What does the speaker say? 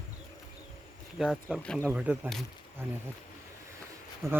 जे आजकाल कोणाला भेटत नाही पाहण्यासाठी. बघा.